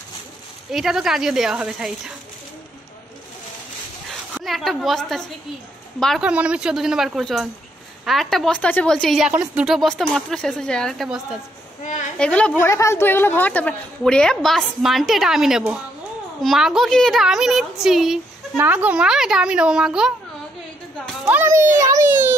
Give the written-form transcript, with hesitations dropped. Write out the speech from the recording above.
এইটা তোকে আজকে দেওয়া হবে শাড়িটা। মানে একটা বস্তা আছে, বার কর মনে হচ্ছে দুজনে বার করে চল। আর একটা বস্তা আছে বলছে, এই যে এখন দুটো বস্তা মাত্র শেষ হয়েছে, আর একটা বস্তা আছে। এগুলো ভরে ফেল তুই, এগুলো ভর। তারপর ওরে বাস মানতে এটা আমি নেবো। মা গো কি এটা আমি নিচ্ছি না গো মা, এটা আমি নেবো মা গো। আমি।